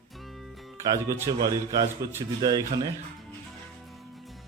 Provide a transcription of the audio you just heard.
কাজ করছে, বাড়ির কাজ করছে দিদা এখানে।